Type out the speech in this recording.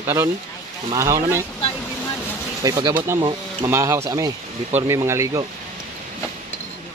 Karon, mamahaw na mi. Pay pagabot na mo, mamahaw sa ami before mi mga ligo.